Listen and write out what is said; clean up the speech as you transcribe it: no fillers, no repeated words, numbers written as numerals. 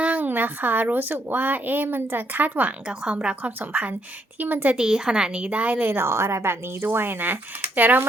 างนะคะรู้สึกว่าเอ๊ะมันจะคาดหวังกับความรักความสัมพันธ์ที่มันจะดีขนาดนี้ได้เลยเหรออะไรแบบนี้ด้วยนะ เดี๋ยวเรามา